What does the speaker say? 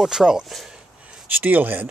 Trout, steelhead.